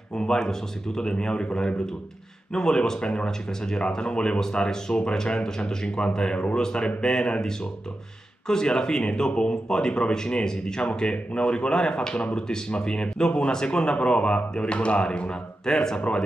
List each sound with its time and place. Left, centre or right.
0.1 s speech: centre